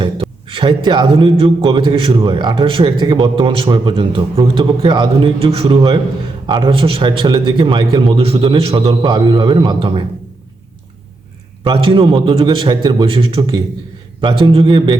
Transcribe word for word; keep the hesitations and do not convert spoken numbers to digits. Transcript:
সাহিত্য। সাহিত্যে আধুনিক যুগ কবে থেকে শুরু হয়? আঠারোশো এক থেকে বর্তমান সময় পর্যন্ত। প্রকৃতপক্ষে আধুনিক যুগ শুরু হয় আঠারোশো ষাট সালের দিকে মাইকেল মধুসূদনের সদর্প আবির্ভাবের মাধ্যমে। প্রাচীন ও মধ্যযুগের সাহিত্যের বৈশিষ্ট্য কী? প্রাচীন যুগে।